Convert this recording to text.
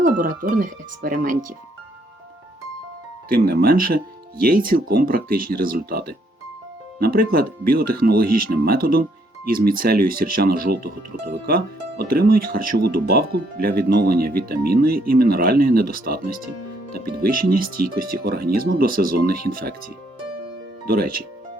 Лабораторних експериментів. Тим не менше, є й цілком практичні результати. Наприклад, біотехнологічним методом із міцелію сірчано-жовтого трутовика отримують харчову добавку для відновлення вітамінної і мінеральної недостатності та підвищення стійкості організму до сезонних інфекцій. До речі,